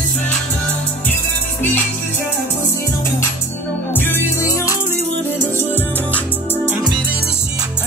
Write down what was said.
You got me speechless, girl, that pussy no more. Girl, you're the only one that knows what I want. I'm feeling this shit.